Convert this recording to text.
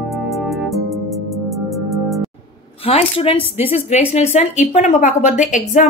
Hi students, this is Grace Nelson. இப்போ நம்ம பார்க்க போகிறது எக்ஸாம்.